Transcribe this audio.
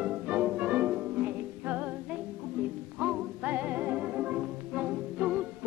C'est que les croupiers français sont tous.